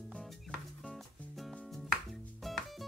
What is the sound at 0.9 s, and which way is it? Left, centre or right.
Music, centre.